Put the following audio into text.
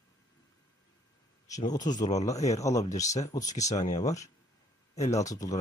Şimdi 30 dolarla eğer alabilirse 32 saniye var. 56 dolara.